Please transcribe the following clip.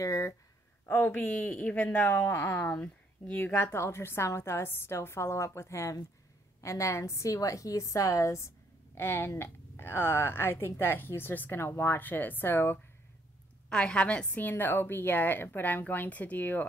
Your OB, even though you got the ultrasound with us, still follow up with him and then see what he says. And I think that he's just going to watch it. So I haven't seen the OB yet, but I'm going to do